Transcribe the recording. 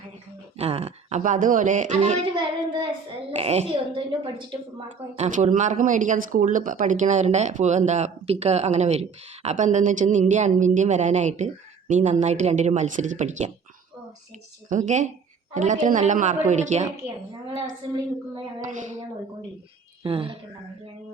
ആ, അപ്പം അതുപോലെ ഇനി അതവര് വേറെ എന്തോ SLSC എന്തോ പഠിച്ചിട്ട് ഫുൾ മാർക്ക്. ആ, ഫുൾ മാർക്ക് മേടിക്കാതെ സ്കൂളിൽ പഠിക്കണവരുടെ എന്താ പിക്ക് അങ്ങനെ വരും. അപ്പോൾ എന്താണെന്ന് വെച്ചാൽ നിന്റെ അൺവിന്റെയും വരാനായിട്ട് നീ നന്നായിട്ട് രണ്ടുപേരും മത്സരിച്ച് പഠിക്കുക. ഓ, ശരി ശരി. ഓക്കെ, എല്ലാത്തിനും നല്ല മാർക്ക് മേടിക്കുക. ഞങ്ങൾ അസംബ്ലി നിൽക്കുമ്പോൾ ഞങ്ങൾ ഞാൻ നോക്കിക്കൊണ്ടിരിക്കും. ആ. ഞങ്ങൾ.